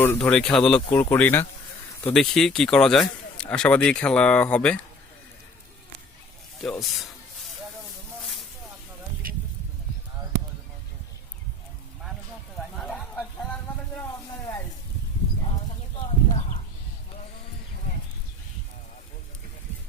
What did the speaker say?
ধরে খেলাধুলা করি না, তো দেখি কি করা যায়, আশাবাদী খেলা হবে।